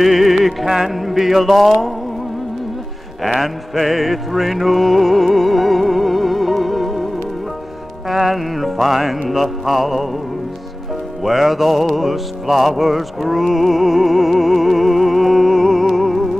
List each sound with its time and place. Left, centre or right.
0.0 s music: centre
3.2 s music: centre
8.1 s music: centre
11.2 s music: centre